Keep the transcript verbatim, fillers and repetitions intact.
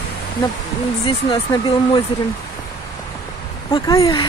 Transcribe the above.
На, здесь у нас на Белом озере. Пока я